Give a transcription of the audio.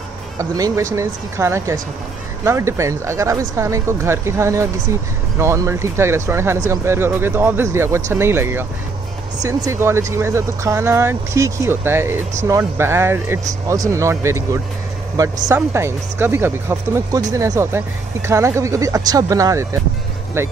अब the main question is कि खाना कैसा था। Now it depends, अगर आप इस खाने को घर के खाने और किसी नॉर्मल ठीक ठाक रेस्टोरेंट खाने से कंपेयर करोगे तो ऑब्वियसली आपको अच्छा नहीं लगेगा। सिंस ये कॉलेज की मेस है तो खाना ठीक ही होता है, it's not bad, it's also not very good, but sometimes कभी कभी हफ्तों में कुछ दिन ऐसा होता है कि खाना कभी कभी अच्छा बना देते हैं। लाइक।